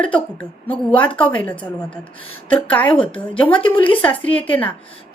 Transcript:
कुठं मग वाद का व्हायला चालू होतात? तर काय होतं, जेव्हा ती मुलगी सासरी येते ना.